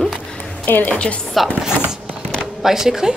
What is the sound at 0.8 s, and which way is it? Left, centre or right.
Speech, left.